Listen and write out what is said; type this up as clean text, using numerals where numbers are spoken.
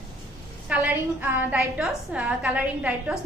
Colouring dates.